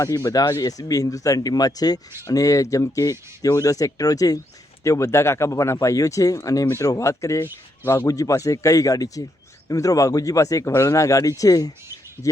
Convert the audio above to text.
માંથી બધા જ એસબી હિન્દુસ્તાન ટીમમાં છે અને જેમ કે તેઓ 10 એક્ટરો છે, તેઓ બધા કાકા બાપાના ભાઈઓ છે. અને મિત્રો, વાત કરીએ વાઘુજી પાસે કઈ ગાડી છે, તો મિત્રો, વાઘુજી પાસે એક વરના ગાડી છે જે.